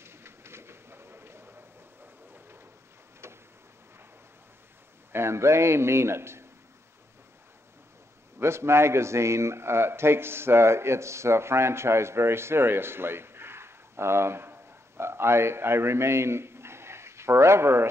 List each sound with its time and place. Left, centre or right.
0.0 s a sound: right
5.1 s a man's voice: right
8.4 s a man's voice: right